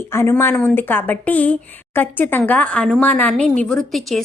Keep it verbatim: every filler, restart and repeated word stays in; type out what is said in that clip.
అనుమానం ఉంది కాబట్టి ఖచ్చితంగా అనుమానాన్ని నివృత్తి చేసు.